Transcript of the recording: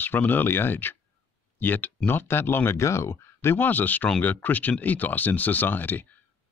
From an early age. Yet not that long ago, there was a stronger Christian ethos in society.